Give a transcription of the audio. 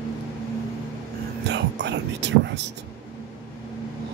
No, I don't need to rest.